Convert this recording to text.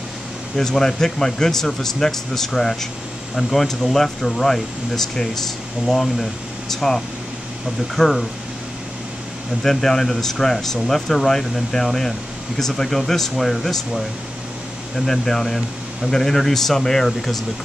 Is when I pick my good surface next to the scratch, I'm going to the left or right, in this case, along the top of the curve, and then down into the scratch. So left or right and then down in. Because if I go this way or this way, and then down in, I'm going to introduce some air because of the